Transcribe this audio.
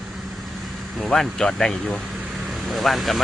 มื้อวานจอดได้อยู่ มื้อวานก็มา